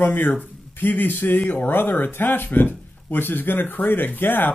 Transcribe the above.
From your PVC or other attachment, which is going to create a gap.